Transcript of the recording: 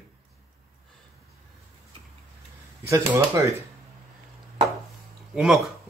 I sad ćemo napraviti umok.